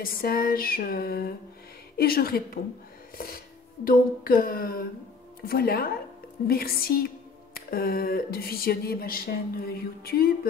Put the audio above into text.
Messages et je réponds. Donc voilà, merci de visionner ma chaîne YouTube.